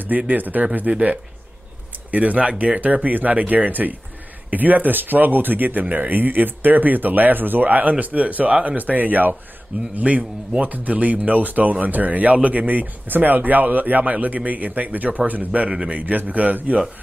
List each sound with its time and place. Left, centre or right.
0.3 s speech: right